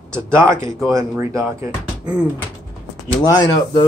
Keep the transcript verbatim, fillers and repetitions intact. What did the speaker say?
To dock it, go ahead and redock it. You line up those.